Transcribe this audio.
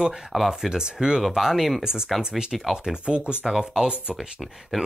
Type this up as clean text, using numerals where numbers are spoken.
Aber für das höhere Wahrnehmen ist es ganz wichtig, auch den Fokus darauf auszurichten. Denn